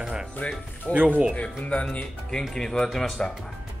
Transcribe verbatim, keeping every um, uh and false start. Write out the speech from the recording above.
はい。それを両方、えー、ふんだんに元気に育てました。